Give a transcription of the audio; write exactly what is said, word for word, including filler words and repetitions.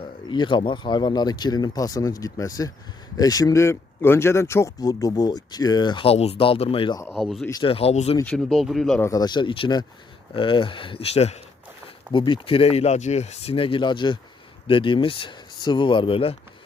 Yıkamak, hayvanların kirinin pasının gitmesi. E şimdi önceden çok bu, bu e, havuz, daldırma havuzu. İşte havuzun içini dolduruyorlar arkadaşlar. İçine e, işte bu bit pire ilacı, sinek ilacı dediğimiz sıvı var böyle.